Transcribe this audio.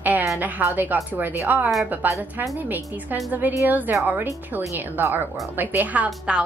and how they got to where they are, but by the time they make these kinds of videos, they're already killing it in the art world. Like, they have